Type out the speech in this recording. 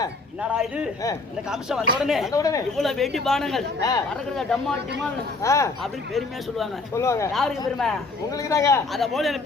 என்னடா இது, இந்த கம்சம் வந்த உடனே இவ்வளவு வெடி பானங்கள் பறக்கிறத டம்மா டிமால் அப்படின்னு பெருமையா சொல்லுவாங்க. சொல்லுவாங்க. யாருக்கு பெருமை? உங்களுக்கு தாங்க. அத போல எனக்கு.